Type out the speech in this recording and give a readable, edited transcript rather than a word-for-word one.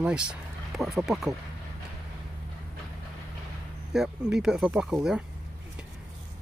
Nice part of a buckle. Yep, a wee bit of a buckle there.